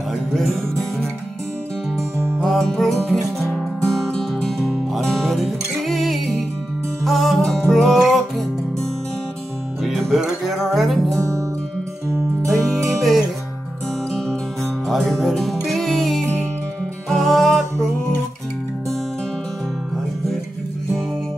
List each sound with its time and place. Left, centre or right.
0.1 s music: centre
2.3 s music: centre
3.5 s music: centre
9.8 s music: centre
11.1 s music: right
12.4 s music: centre
14.9 s music: centre